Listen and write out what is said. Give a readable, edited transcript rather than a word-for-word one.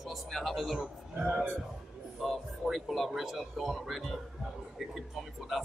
Trust me, I have a lot of foreign collaborations done already. They keep coming for that.